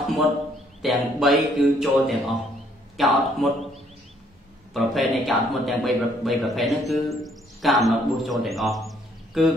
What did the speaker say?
ធ្មត់ទាំង3គឺចូលទាំងអស់។ ការអត់ធ្មត់ប្រភេទនៃការអត់ធ្មត់ទាំង3ប្រភេទហ្នឹង គឺការអំណត់បួសចូលទាំងអស់ គឺ។